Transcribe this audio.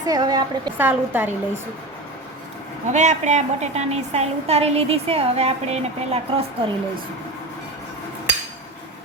હવે આપણે સાલ ઉતારી લઈશું. હવે આપણે આ બટેટાની સાલ ઉતારી લીધી છે. હવે આપણે એને પહેલાં ક્રશ કરી લઈશું.